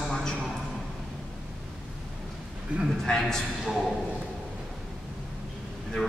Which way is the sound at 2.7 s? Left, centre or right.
Centre.